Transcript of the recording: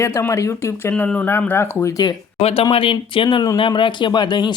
જે તમારી યુટ્યુબ ચેનલનું નામ રાખવું હોય તે. હવે તમારી ચેનલનું નામ રાખ્યા બાદ અહીં